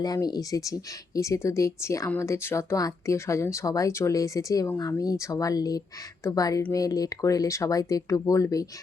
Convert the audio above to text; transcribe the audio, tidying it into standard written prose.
আমি এসেছি, এসে তো দেখছি আমাদের যত আত্মীয় স্বজন সবাই চলে এসেছে এবং আমি সবার লেট। তো বাড়ির মেয়ে লেট করে এলে সবাই তো একটু বলবেই।